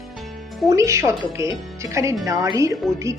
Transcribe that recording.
19 শতকে যেখানে নারীর অধিকার।